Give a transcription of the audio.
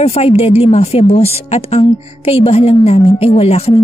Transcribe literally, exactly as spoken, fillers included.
Five deadly mafia boss at ang kaibahan lang namin ay wala kaming